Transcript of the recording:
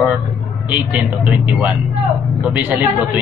18 to 21. So, sa libro.